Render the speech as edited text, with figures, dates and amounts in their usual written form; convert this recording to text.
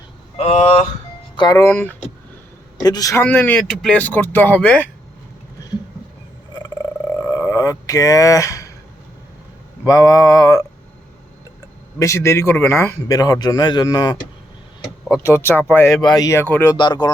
কারণ একটু সামনে নিয়ে একটু প্লেস করতে হবে। ওকে, বাবা বেশি দেরি করবে না বের হওয়ার জন্য, এই জন্য অত চাপায় বা ইয়া করেও দাঁড় করানো।